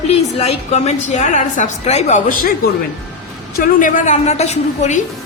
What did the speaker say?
Please like, comment, share R subscribe অবশ্যই করবেন। চলুন এবার রান্নাটা শুরু করি।